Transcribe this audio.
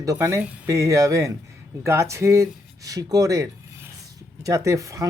দোকানে পেয়ে যাবেন। গাছের শিকড়ের যাতে।